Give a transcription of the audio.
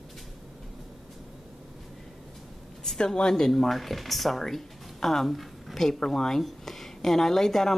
It's the London Market, sorry, paper line. And I laid that on